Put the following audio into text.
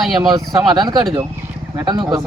અહીંયા સમાધાન કરી દો. મેટરનું.